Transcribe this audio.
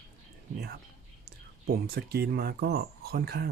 นี่ครับ ปุ่มสกรีนมาก็ค่อนข้าง